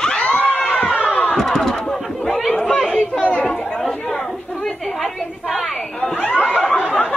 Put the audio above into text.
Who is it? How do we decide?